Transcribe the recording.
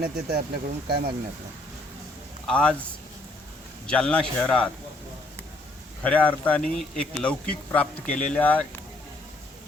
येत आहे आपल्याकडून, काय मागणी आपल्या? आज जालना शहरात खऱ्या अर्थाने एक लौकिक प्राप्त केलेल्या.